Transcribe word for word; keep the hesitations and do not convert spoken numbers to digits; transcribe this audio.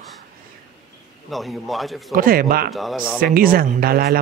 Có thể bạn sẽ nghĩ rằng Dalai.